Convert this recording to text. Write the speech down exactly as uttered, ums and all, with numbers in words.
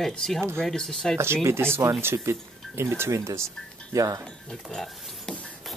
See how red is this side green? That should be this one should be in between this. Yeah. Like that.